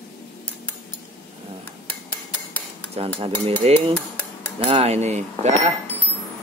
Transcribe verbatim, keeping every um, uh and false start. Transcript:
Nah, jangan sampai miring. Nah, ini udah.